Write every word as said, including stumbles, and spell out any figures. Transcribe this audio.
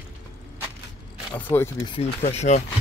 I thought it could be fuel pressure.